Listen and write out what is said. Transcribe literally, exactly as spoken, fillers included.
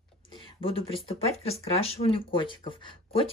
Буду приступать к раскрашиванию котиков. Котик.